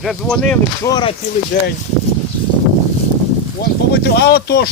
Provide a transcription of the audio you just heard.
Вже дзвонили вчора цілий день. Вон по вітру, а ото.